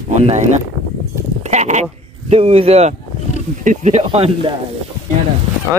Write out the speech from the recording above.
अन्डा होइन, त्यो उयो त्यस्तै अन्डा।